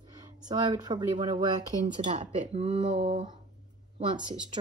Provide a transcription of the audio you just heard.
So I would probably want to work into that a bit more once it's dry.